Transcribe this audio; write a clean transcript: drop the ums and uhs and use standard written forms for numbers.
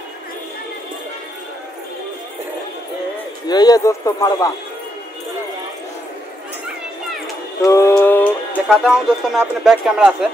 यही है दोस्तों मड़वा। तो दिखाता हूँ दोस्तों मैं अपने बैक कैमरा से।